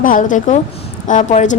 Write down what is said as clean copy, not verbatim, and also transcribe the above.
ভালো থেকো। পরের জন্য।